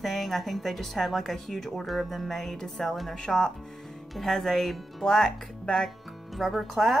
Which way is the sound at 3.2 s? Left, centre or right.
Centre.